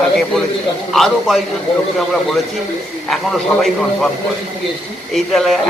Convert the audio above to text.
আগে বলেছি, আরও কয়েকজন লোককে আমরা বলেছি, এখনও সবাই কনফার্ম করে। এইটা।